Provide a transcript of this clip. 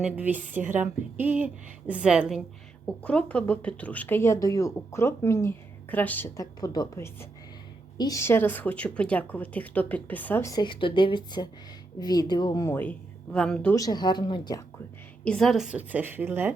200 грам, і зелень, укроп або петрушка. Я даю укроп, мені краще так подобається. І ще раз хочу подякувати, хто підписався і хто дивиться відео мої. Вам дуже гарно дякую. І зараз оце філе.